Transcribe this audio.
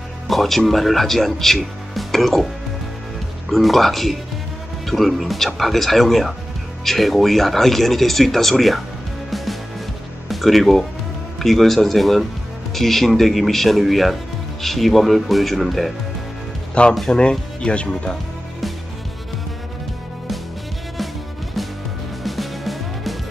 거짓말을 하지 않지. 결국 눈과 귀 둘을 민첩하게 사용해야 최고의 아바이견이 될 수 있단 소리야. 그리고 비글 선생은 귀신되기 미션을 위한 시범을 보여주는데 다음 편에 이어집니다.